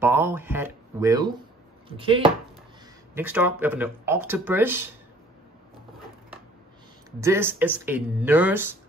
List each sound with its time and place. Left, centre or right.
0.0 s a sound: centre
1.9 s speech: centre
7.1 s speech: centre